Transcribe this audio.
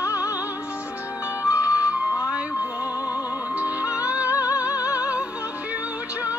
I won't have a future.